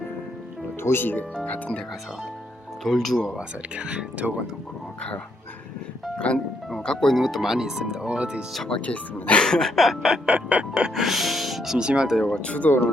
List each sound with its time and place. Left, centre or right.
0.8 s speech: left
1.5 s speech: left
2.8 s speech: centre
3.3 s speech: centre
6.1 s speech: left
6.8 s speech: centre
7.4 s speech: centre
8.7 s speech: left
9.4 s speech: centre
10.2 s speech: right
10.9 s speech: centre
11.8 s speech: centre
12.2 s speech: left